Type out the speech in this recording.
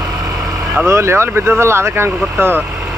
ಅದು ಲೆವೆಲ್ ಬಿದ್ದದಲ್ಲ, ಅದಕ್ಕೆ ಹಂಗೆ ಗೊತ್ತ.